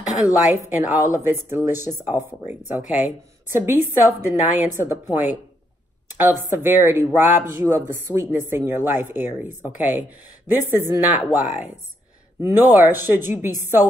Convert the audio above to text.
Life and all of its delicious offerings, okay? To be self-denying to the point of severity robs you of the sweetness in your life, Aries, okay? This is not wise, nor should you be so